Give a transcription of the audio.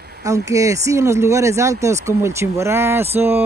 Aunque sí en los lugares altos como el Chimborazo,